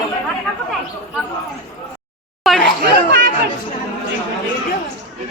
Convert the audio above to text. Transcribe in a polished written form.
पड.